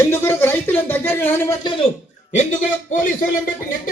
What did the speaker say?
ఎందుకు రైతులను దగ్గరికి రానివ్వట్లేదు? ఎందుకు పోలీసు వాళ్ళని పెట్టి?